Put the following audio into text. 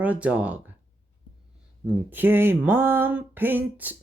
Her dog. Okay, mom paints.